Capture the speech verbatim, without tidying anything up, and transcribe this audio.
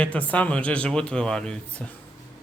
Это самое, уже живот вываливается.